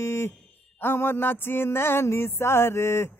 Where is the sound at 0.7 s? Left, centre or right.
Left.